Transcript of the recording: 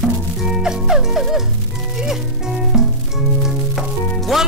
One.